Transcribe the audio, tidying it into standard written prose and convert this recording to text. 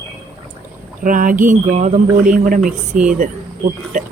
റാഗിയും ഗോതമ്പ് പൊടിയും കൂടെ മിക്സ് ചെയ്ത് പുട്ട്.